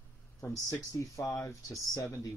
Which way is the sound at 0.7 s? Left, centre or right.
Left.